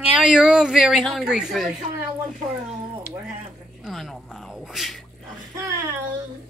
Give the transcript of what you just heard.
Now you're all very hungry for It's only coming out one part of the log. What happened? I don't know.